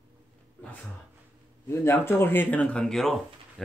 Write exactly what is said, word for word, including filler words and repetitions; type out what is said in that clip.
그래서 이건 양쪽을 해야 되는 관계로.